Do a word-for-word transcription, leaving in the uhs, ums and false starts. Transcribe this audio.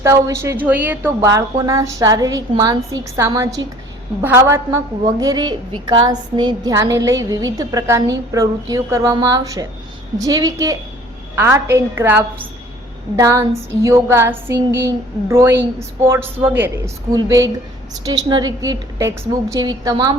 વિશેષતાઓ વિશે જોઈએ તો બાળકોના શારીરિક, માનસિક, સામાજિક, ભાવાત્મક વગેરે વિકાસને ધ્યાને લઈ વિવિધ પ્રકારની પ્રવૃત્તિઓ કરવામાં આવશે, જેવી કે art and crafts, dance, yoga, singing, drawing, sports વગેરે. School bag, stationery kit, textbook જેવી તમામ.